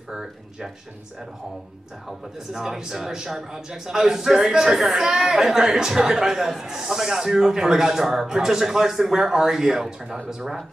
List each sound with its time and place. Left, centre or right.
0.1 s a man's voice: centre
2.0 s a man's voice: centre